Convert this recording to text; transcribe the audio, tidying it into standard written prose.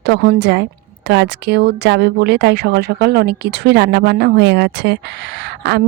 তখন যায়। তো আজকেও যাবে বলে তাই সকাল সকাল অনেক কিছুই রান্নাবান্না হয়ে গেছে। আমি।